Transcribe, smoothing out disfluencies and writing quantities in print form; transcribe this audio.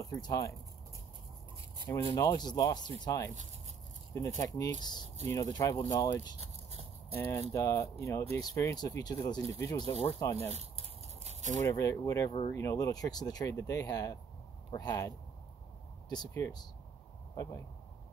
Through time. And when the knowledge is lost through time, then the techniques, the tribal knowledge, and the experience of each of those individuals that worked on them, and whatever you know, little tricks of the trade that they have or had, disappears. Bye-bye.